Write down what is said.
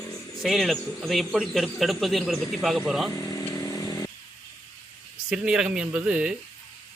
செயலிழப்பு, அதை எப்படி தடுப்பது என்பதை பற்றி பார்க்க போகிறோம். சிறுநீரகம் என்பது